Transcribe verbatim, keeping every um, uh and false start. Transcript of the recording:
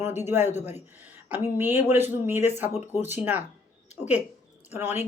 কোনো দিদিভাই হতে পারে। আমি মেয়ে বলে শুধু মেয়েদের সাপোর্ট করছি না, ওকে? কারণ অনেক।